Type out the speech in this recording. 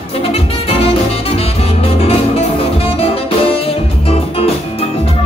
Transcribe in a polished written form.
(no speech)